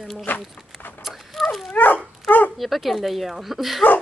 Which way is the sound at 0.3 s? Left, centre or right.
Left.